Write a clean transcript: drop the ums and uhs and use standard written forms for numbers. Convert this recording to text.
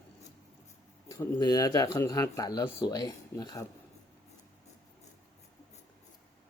เนื้อจะค่อนข้างตัดแล้วสวยนะครับ